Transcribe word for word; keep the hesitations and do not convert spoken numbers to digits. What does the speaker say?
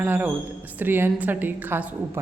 आहोत स्त्रियांसाठी खास उपाय.